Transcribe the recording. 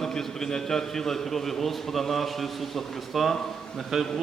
З прийняття тіла і крові Господа нашого Ісуса Христа, нехай буде.